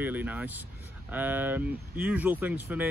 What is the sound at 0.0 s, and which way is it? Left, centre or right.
Speech, centre.